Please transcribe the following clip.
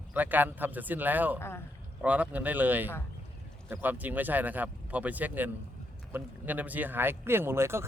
รายการทำเสร็จสิ้นแล้ว อ่า รอรับเงินได้เลย ค่ะ แต่ความจริงไม่ใช่นะครับ พอไปเช็คเงิน มันเงินในบัญชีหายเกลี้ยงหมดเลยก็